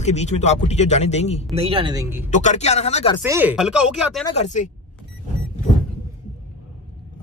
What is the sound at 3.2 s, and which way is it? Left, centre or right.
Speech, centre.